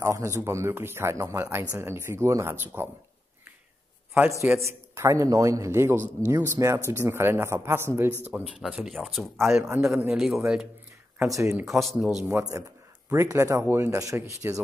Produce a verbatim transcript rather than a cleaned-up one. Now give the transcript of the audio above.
Auch eine super Möglichkeit, nochmal einzeln an die Figuren ranzukommen. Falls du jetzt keine neuen Lego News mehr zu diesem Kalender verpassen willst und natürlich auch zu allem anderen in der Lego-Welt, kannst du den kostenlosen WhatsApp Brickletter holen. Da schicke ich dir so